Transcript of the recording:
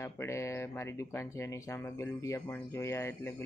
આપણે મારી દુકાન છે એની સામે ગલુડિયા પણ જોયા એટલે.